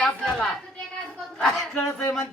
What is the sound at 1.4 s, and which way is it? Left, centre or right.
Speech, centre.